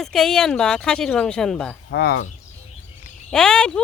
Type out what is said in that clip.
আজকে ই আনবা, খাসির মাংস আনবা। হ্যাঁ। এই।